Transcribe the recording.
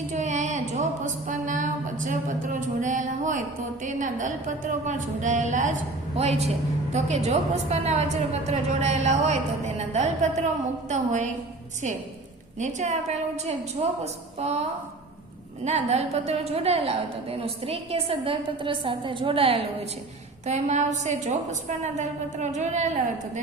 જોઈએ અહીંયા, જો પુષ્પના વજ્રપત્રો જોડાયેલા હોય તો તેના દલપત્રો પણ જોડાયેલા જ હોય છે. તો કે જો પુષ્પના વજ્રપત્રો જોડાયેલા હોય તો તેના દલપત્રો મુક્ત હોય છે. નીચે આપેલું છે, જો પુષ્પના દલપત્રો જોડાયેલા હોય તો તેનું સ્ત્રી કેસર દલપત્ર સાથે જોડાયેલું હોય છે. તો એમાં આવશે, જો પુષ્પના દલપત્રો જોડાયેલા હોય તો.